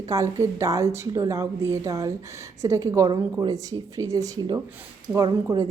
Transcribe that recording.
কালকের ডাল ছিল, লাউ দিয়ে ডাল, সেটাকে গরম করেছি, ফ্রিজে ছিল, গরম করে।